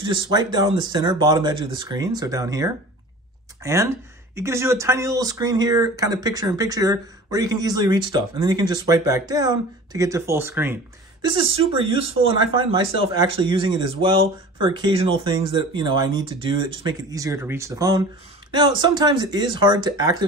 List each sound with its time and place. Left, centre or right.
0.1 s speech: centre
11.2 s speech: centre